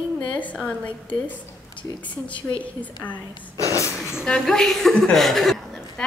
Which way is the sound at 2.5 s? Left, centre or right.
Left.